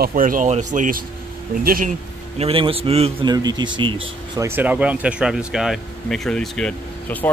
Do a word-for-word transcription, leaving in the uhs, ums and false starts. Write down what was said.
Software is all at its latest rendition, and everything went smooth with no D T Cs. So like I said, I'll go out and test drive this guy, make sure that he's good. So as far